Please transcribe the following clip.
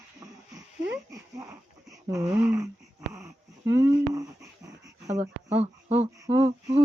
হুম হুম আবার ও ও ও।